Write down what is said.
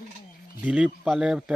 দিলীপ পালে।